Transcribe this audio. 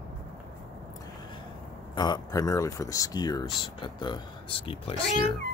Primarily for the skiers at the ski place here.